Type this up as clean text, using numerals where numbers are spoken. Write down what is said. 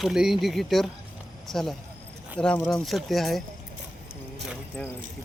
पडले इंडिकेटर. चला, राम राम सत्य आहे.